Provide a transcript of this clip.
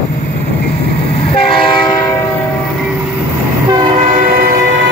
(no speech)